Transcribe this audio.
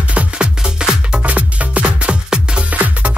(no speech)